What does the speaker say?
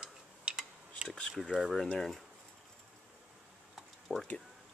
Stick a screwdriver in there and work it.